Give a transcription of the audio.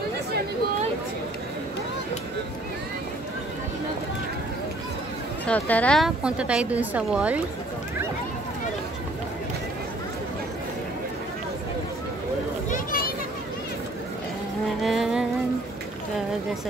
So tara, punta tayo dun sa wall. And there's a